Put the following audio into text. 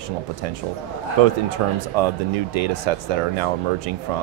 Potential, both in terms of the new data sets that are now emerging from.